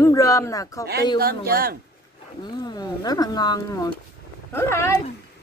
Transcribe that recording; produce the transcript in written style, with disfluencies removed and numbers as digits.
Rơm nè, kho tiêu mọi người. Rất là ngon rồi.